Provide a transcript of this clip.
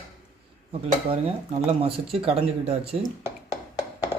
மக்களே பாருங்கள், நல்லா மசிச்சு கடைஞ்சிக்கிட்டாச்சு.